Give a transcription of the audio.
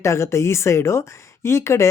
ಆಗುತ್ತೆ ಈ ಸೈಡು. ಈ ಕಡೆ.